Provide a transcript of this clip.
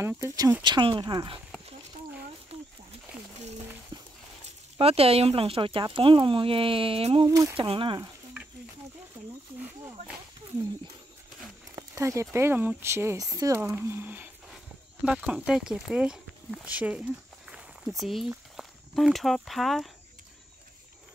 Nó cứ chăng chăng hả? Bao tiền dùng lần sau chả bóng lòng một cái mua mua chẳng nè. Ta chỉ bé là một chế xưa, bác không tay chỉ bé một chế gì tan cho phá.